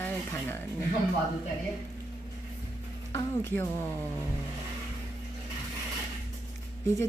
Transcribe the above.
다 나왔네. 엄마 아들 딸이야? 아우, 귀여워. 이게.